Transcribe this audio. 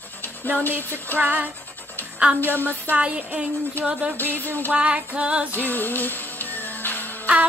No need to cry. I'm your Messiah and you're the reason why, 'cause you. I